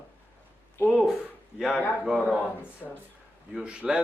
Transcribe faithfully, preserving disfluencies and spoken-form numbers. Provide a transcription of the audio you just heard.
Uf, jak gorąco. Już.